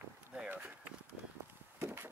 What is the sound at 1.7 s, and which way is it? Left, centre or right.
Wood, right.